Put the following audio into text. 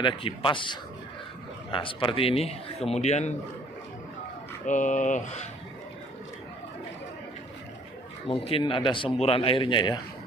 Ada kipas. Nah, seperti ini. Kemudian mungkin ada semburan airnya ya.